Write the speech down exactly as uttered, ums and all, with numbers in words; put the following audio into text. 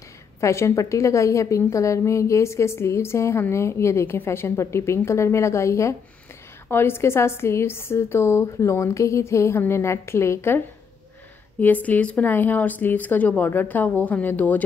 Fashion पट्टी लगाई है पिंक कलर में। ये इसके स्लीव्स हैं, हमने ये देखें फैशन पट्टी पिंक कलर में लगाई है और इसके साथ स्लीव्स तो लोन के ही थे, हमने नेट लेकर ये स्लीव्स बनाए हैं और स्लीव्स का जो बॉर्डर था वो हमने दो।